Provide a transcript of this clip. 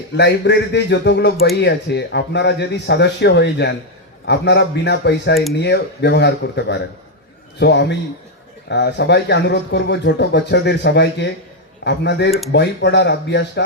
লাইব্রেরিতে যতগুলো বই আছে, আপনারা যদি সদস্য হয়ে যান, আপনারা বিনা পয়সায় নিয়ে ব্যবহার করতে পারেন। সো আমি সবাইকে অনুরোধ করব, ছোট বাচ্চাদের সবাইকে আপনাদের বই পড়ার অভ্যাসটা।